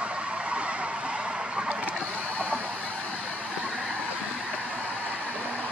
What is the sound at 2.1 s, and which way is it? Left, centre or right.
Mechanisms, right.